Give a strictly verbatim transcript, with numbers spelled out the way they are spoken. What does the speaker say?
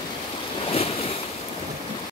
(no speech)